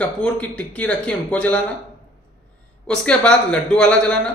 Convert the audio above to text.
कपूर की टिक्की रखी उनको जलाना, उसके बाद लड्डू वाला जलाना।